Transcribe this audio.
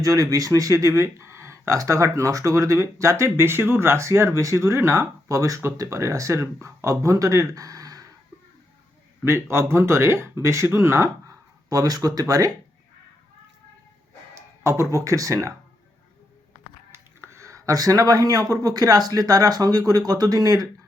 জলে বিষ মিশিয়ে দেবে, রাস্তাঘাট নষ্ট করে দেবে, যাতে বেশি দূর রাশিয়ার বেশি দূরে না প্রবেশ করতে পারে, রাশিয়ার অভ্যন্তরে বেশি দূর না প্রবেশ করতে পারে অপরপক্ষের সেনা। আর সেনাবাহিনী অপরপক্ষের আসলে তারা সঙ্গে করে কতদিনের